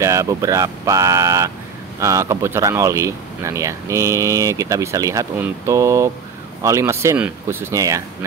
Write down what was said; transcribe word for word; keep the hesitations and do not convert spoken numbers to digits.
Ada beberapa uh, kebocoran oli. Nah nih ya, ini kita bisa lihat untuk oli mesin khususnya ya. Nah,